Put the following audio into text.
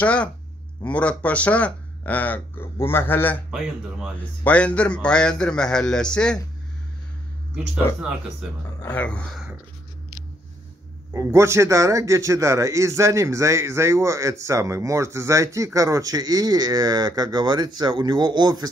Murat Paşa, bu mahalle? Bayındır Mahallesi. Bayındır Mahallesi. Göç İdaresi'nin arkası hemen. Göç İdare, Göç İdare. И за ним, за его это самый, можете зайти, короче, и, как говорится, у него офис.